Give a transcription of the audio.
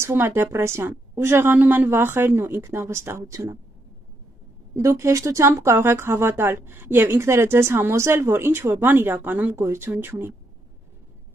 Սկսվում է դեպրեսիան, ուժեղանում են վախերն ու ինքնավստահությունը։ Դուք հեշտությամբ կարող եք հավատալ և ինքներդ ձեզ համոզել, որ ինչ-որ բան իրականում գոյություն չունի։